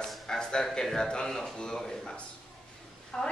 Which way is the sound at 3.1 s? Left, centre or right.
Centre.